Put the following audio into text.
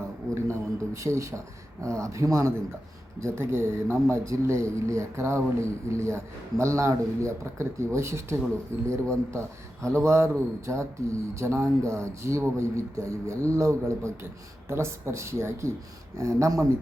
ಊರಿನ ಒಂದು ವಿಶೇಷ ಅಭಿಮಾನದಿಂದ, ಜೊತೆಗೆ ನಮ್ಮ ಜಿಲ್ಲೆ, ಇಲ್ಲಿಯ ಕರಾವಳಿ, ಇಲ್ಲಿಯ ಮಲೆನಾಡು, ಇಲ್ಲಿಯ ಪ್ರಕೃತಿ ವೈಶಿಷ್ಟ್ಯಗಳು, ಇಲ್ಲಿರುವಂಥ ಹಲವಾರು ಜಾತಿ, ಜನಾಂಗ, ಜೀವ ವೈವಿಧ್ಯ ಇವೆಲ್ಲವುಗಳ ಬಗ್ಗೆ ತಲಸ್ಪರ್ಶಿಯಾಗಿ ನಮ್ಮ.